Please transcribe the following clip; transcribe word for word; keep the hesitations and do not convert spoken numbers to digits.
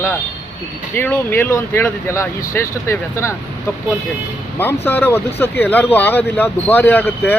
ಇದು ಕೀಳು ಮೇಲು ಅಂತ ಹೇಳೋದಿದೆಯಲ್ಲ, ಈ ಶ್ರೇಷ್ಠತೆ ವ್ಯಸನ ತಪ್ಪು ಅಂತ ಹೇಳಿ. ಮಾಂಸಾಹಾರ ಒದಗಿಸೋಕ್ಕೆ ಎಲ್ಲರಿಗೂ ಆಗೋದಿಲ್ಲ, ದುಬಾರಿ ಆಗುತ್ತೆ.